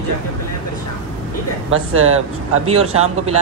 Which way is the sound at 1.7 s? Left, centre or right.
Right.